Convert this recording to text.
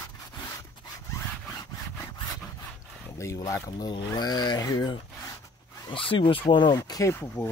I'll leave like a little line here. Let's see which one I'm capable